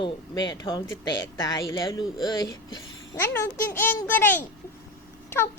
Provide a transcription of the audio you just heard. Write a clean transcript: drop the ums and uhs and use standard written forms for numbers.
แม่ท้องจะแตกตายแล้วลูกเอ้ย งั้นหนูกินเองก็ได้ ชอบ